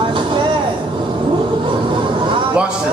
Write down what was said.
Watch this.